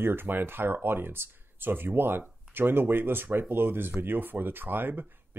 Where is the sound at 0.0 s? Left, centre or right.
Right.